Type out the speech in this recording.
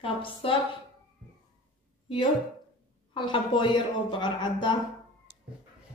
Kabsar iyo hal xaboo yar oo bocor caddaa.